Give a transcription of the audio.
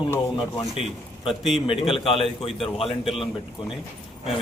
లో ఉన్నటువంటి ప్రతి మెడికల్ కాలేజీకి ఇద్దరు వాలంటీర్లను పెట్టుకొని మేము.